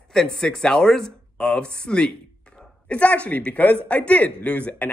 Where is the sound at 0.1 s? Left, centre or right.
Centre.